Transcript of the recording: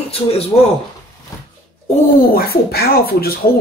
To it as well. Oh, I feel powerful just holding.